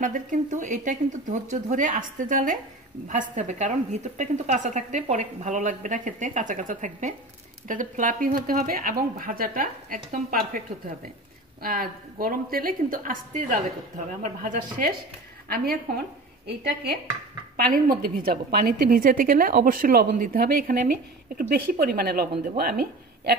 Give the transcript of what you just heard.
আপনাদের কিন্তু এটা কিন্তু ধৈর্য ধরে আস্তে জালে ভাজতে হবে, কারণ ভিতরটা কিন্তু কাঁচা থাকলে পরে ভালো লাগবে না খেতে, কাঁচা কাঁচা থাকবে। এটাতে ফ্লাফি হতে হবে এবং ভাজাটা একদম পারফেক্ট হতে হবে। আর গরম তেলে কিন্তু আস্তে জালে করতে হবে। আমার ভাজা শেষ। আমি এখন এইটাকে পানির মধ্যে ভিজাবো। পানিতে ভিজাতে গেলে অবশ্যই লবণ দিতে হবে। এখানে আমি একটু বেশি পরিমাণে লবণ দেবো। আমি এক